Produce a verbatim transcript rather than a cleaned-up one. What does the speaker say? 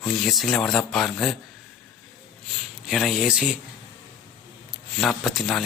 உங்கள் கெஸ்ஸிங்கில் வரதா பாருங்கள். ஏன்னா ஏசி நாற்பத்தி நாலு.